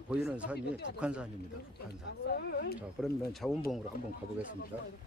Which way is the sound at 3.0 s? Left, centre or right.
Centre.